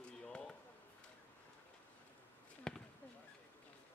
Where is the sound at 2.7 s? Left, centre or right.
Centre.